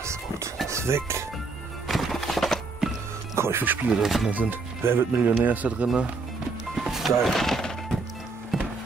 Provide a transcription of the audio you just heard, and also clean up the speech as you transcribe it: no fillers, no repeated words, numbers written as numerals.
Ist gut, ist weg. Guck mal, wie viele Spiele da drin sind. Wer wird Millionär ist da drin? Geil.